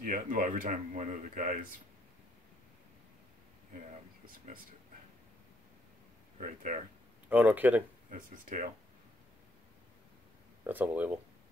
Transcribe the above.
Yeah, well, every time one of the guys, yeah, we just missed it. Right there. Oh, no kidding. That's his tail. That's unbelievable.